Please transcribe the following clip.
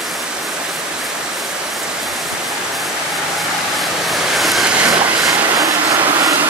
(no speech)